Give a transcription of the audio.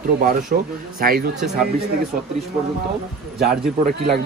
1200। Size হচ্ছে 26 থেকে 36 পর্যন্ত। যার যে প্রোডাক্টটি লাগবে।